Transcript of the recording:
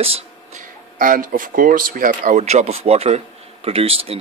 And of course we have our drop of water produced in